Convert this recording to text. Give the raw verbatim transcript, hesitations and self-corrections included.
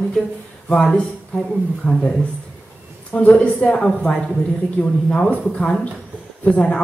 Wahrlich kein Unbekannter ist. Und so ist er auch weit über die Region hinaus bekannt für seine